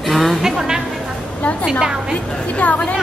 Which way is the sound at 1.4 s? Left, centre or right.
Left.